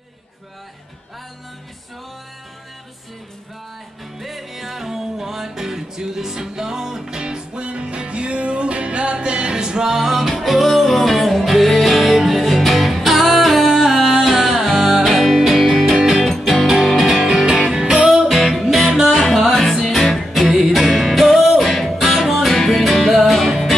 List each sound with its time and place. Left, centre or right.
4.2 s music: centre; by 9.9 s right
9.9 s music: centre
10.4 s music: centre
16.0 s music: centre
16.3 s music: centre
18.9 s music: right
19.1 s music: centre